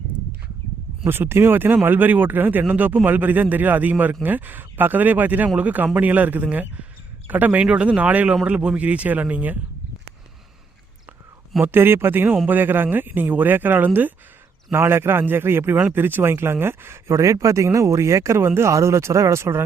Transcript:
உங்களுக்கு சுற்றியுமே பார்த்தீங்கன்னா மல்பெரி போட்டுருக்காங்க. தென்னந்தோப்பு மல்பெரி தான் இந்த ஏரியாவில் அதிகமாக இருக்குங்க. பக்கத்துலேயே பார்த்தீங்கன்னா உங்களுக்கு கம்பெனியெல்லாம் இருக்குதுங்க. கரெக்டாக மெயின் ரோட்லேருந்து 4 கிலோமீட்டரில் பூமிக்கு ரீச் ஆகலாம் நீங்கள். மொத்த ஏரியா பார்த்தீங்கன்னா 9 ஏக்கராங்க. நீங்கள் 1 ஏக்கராலேருந்து 4 ஏக்கரா 5 ஏக்கரா எப்படி வேணாலும் பிரித்து வாங்கிக்கலாங்க. இதோட ரேட் பார்த்தீங்கன்னா ஒரு ஏக்கர் வந்து 60 லட்ச ரூபா விலை சொல்கிறாங்க.